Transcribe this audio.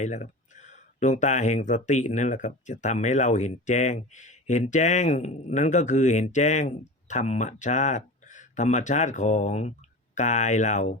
แล้วครับ ดวงตาแห่งสตินั่นแหละครับ จะทำให้เราเห็นแจ้ง เห็นแจ้งนั่นก็คือเห็นแจ้งธรรมชาติ ธรรมชาติของกายเรา